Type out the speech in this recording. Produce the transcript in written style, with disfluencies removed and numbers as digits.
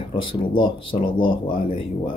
Rasulullah sallallahu alaihi.